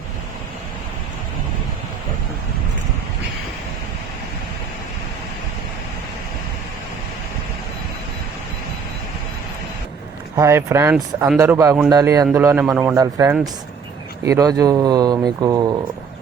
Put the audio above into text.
Hi friends, అందరూ బాగుండాలి, అందులోనే మనం ఉండాలి ఫ్రెండ్స్. ఈరోజు మీకు